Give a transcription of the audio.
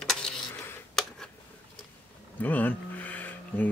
Come on.